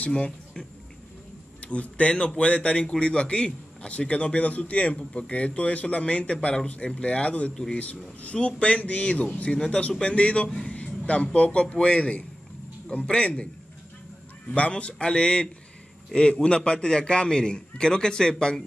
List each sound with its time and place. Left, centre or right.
0.1 s speech: centre
1.6 s a man's voice: left
10.7 s music: left
11.3 s a man's voice: left
14.5 s a man's voice: left
16.4 s a man's voice: left